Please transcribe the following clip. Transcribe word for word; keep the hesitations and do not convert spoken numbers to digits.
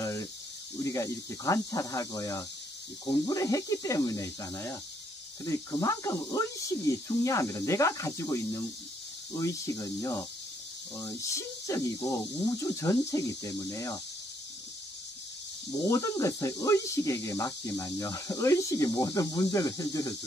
우리가 이렇게 관찰하고요, 공부를 했기 때문에 있잖아요. 그래 그만큼 의식이 중요합니다. 내가 가지고 있는 의식은요, 어, 신적이고 우주 전체이기 때문에요. 모든 것을 의식에게 맡기면요, 의식이 모든 문제를 해결해.